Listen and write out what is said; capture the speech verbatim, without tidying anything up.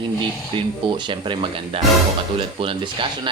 Hindi rin po syempre maganda. O katulad po ng discussion.